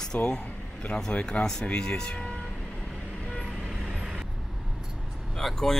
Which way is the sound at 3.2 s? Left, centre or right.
Left.